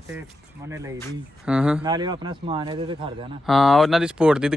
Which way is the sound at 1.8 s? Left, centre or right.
Centre.